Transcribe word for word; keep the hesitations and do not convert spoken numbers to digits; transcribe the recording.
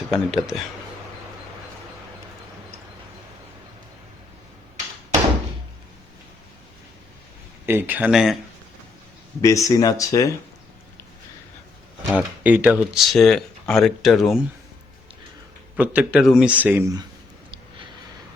পানিটাতে। এইখানে বেসিন আছে, আর এইটা হচ্ছে আরেকটা রুম। প্রত্যেকটা রুমই সেম।